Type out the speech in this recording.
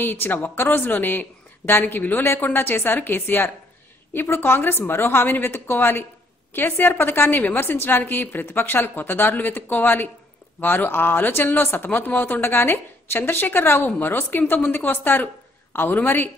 ఇచ్చిన ఒక్క రోజులోనే దానికి విలువ లేకుండా చేశారు కేసీఆర్. ఇప్పుడు కాంగ్రెస్ మరో హామీని వెతుక్కోవాలి. కేసీఆర్ పథకాన్ని విమర్శించడానికి ప్రతిపక్షాలు కొత్త దారులు వెతుక్కోవాలి. వారు ఆ ఆలోచనలో సతమతమవుతుండగానే చంద్రశేఖరరావు మరో స్కీమ్తో ముందుకు వస్తారు. అవును మరి.